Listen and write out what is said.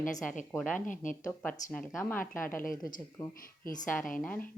సరే కూడా నేను నీతో పర్సనల్గా మాట్లాడలేదు జగ్గు. ఈసారైనా నేను.